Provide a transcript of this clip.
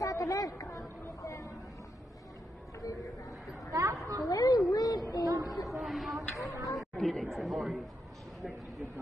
South America. Where we live is South.